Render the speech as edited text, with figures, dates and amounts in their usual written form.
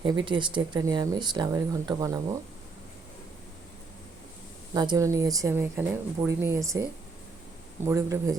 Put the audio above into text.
Heavy tasty একটা নিরামিষ লাউয়ের ঘন্ট বানাবো। তার জন্য নিয়েছি আমি এখানে বড়ি নিয়েছি, বড়িগুলো ভেজে।